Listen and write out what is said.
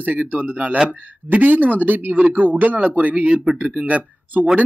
சேகரித்து வந்ததுனால திடீர்னு வந்துட்டு இவருக்கு உடல்நலக்குறைவு ஏற்பட்டிருக்குங்க. ஸோ உடனே